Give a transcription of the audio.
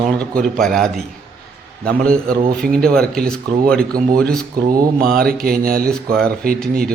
ഓണർക്കൊരു പരാതി. നമ്മൾ റൂഫിങ്ങിന്റെ വർക്കിൽ സ്ക്രൂ അടിക്കുമ്പോൾ ഒരു സ്ക്രൂ മാറിക്കഴിഞ്ഞാൽ സ്ക്വയർ ഫീറ്റിന്.